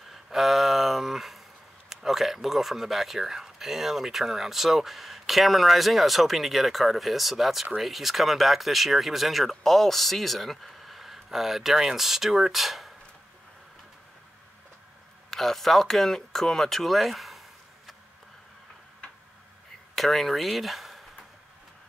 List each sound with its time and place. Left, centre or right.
0.1 s a sound: centre
1.9 s speech: centre
15.2 s speech: centre
20.0 s speech: centre